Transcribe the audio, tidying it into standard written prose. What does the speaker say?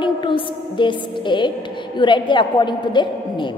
To their state, you write there according to their name.